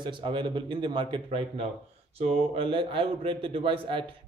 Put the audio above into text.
That's available in the market right now. So I would rate the device at